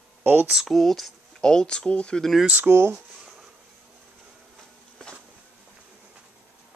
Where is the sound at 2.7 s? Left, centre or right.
Right.